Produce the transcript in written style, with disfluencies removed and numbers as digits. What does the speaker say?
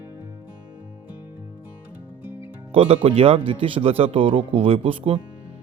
Шкода Кодіак 2020 року випуску.